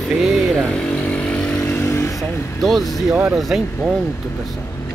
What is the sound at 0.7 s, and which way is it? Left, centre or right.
Vehicle, centre.